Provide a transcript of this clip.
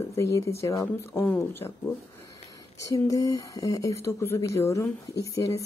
7 cevabımız 10 olacak bu. Şimdi F9'u biliyorum. X yerine.